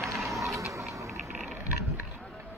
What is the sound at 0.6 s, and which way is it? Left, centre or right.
Music, right.